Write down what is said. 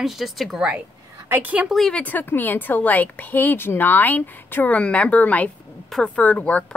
Just to gripe. I can't believe it took me until like page 9 to remember my preferred work.